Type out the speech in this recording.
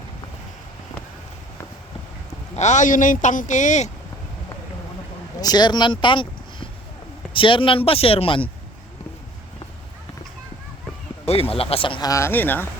Ah, yun na yung tangke. Shernan tank. Shernan ba? Sherman? Uy, malakas ang hangin ha.